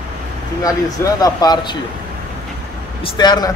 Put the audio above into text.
Finalizando a parte externa.